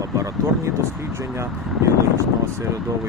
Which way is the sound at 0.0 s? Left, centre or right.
Right.